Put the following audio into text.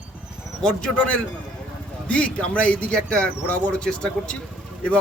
পর্যটনের দিক আমরা এইদিকে একটা ঘোরাবার চেষ্টা করছি। এবং।